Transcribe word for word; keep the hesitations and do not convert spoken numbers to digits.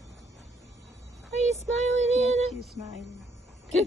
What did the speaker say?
Are you smiling, Anna? She's smiling.